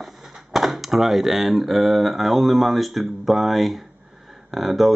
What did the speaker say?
Right, and I only managed to buy those.